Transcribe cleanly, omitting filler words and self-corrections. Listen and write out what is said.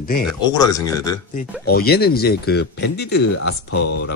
네, 억울하게 생긴 애들. 얘는 이제 그 banded asper라고.